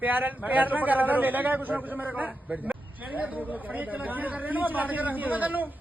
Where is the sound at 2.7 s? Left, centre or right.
Right.